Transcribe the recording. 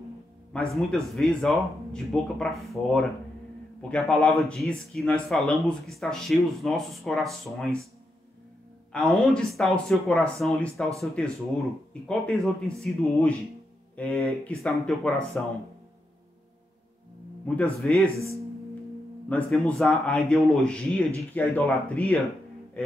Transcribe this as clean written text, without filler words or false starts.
Mas muitas vezes, ó, de boca para fora. Porque a palavra diz que nós falamos o que está cheio os nossos corações. Aonde está o seu coração, ali está o seu tesouro. E qual tesouro tem sido hoje que está no teu coração? Muitas vezes nós temos a ideologia de que a idolatria